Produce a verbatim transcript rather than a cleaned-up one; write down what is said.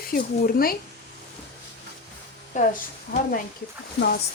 Фігурний. Теж гарненький, пухнастий.